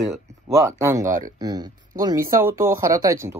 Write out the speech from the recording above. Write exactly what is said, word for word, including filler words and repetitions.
は難がある。うん。このミサオと原太一のと